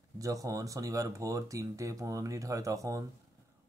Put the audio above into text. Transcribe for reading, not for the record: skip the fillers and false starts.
যখন শনিবার ভোর 3টে 15 মিনিট হয় তখন।